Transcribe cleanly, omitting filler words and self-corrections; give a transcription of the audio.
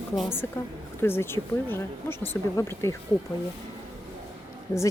Класика. Хтось зачепив вже, можна собі вибрати, їх купа є.